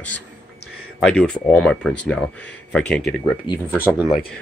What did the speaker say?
I do it for all my prints now if I can't get a grip, even for something like